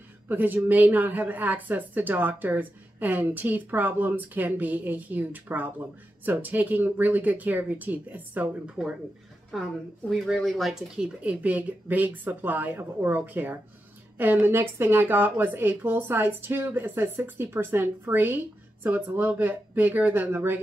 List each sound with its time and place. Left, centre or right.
0.3 s a woman's voice: right
9.5 s speech: centre
11.1 s a woman's voice: right